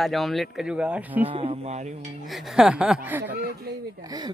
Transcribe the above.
आज ऑमलेट का जुगाड़। हाँ, हमारी।